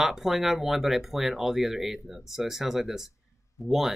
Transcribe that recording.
Not playing on 1, but I play on all the other eighth notes. So it sounds like this. 1.